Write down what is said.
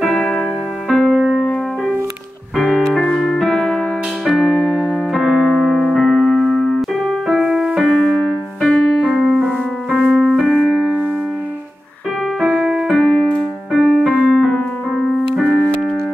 (no speech)